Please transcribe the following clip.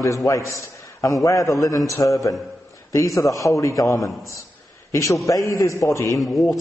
His waist and wear the linen turban. These are the holy garments. He shall bathe his body in water.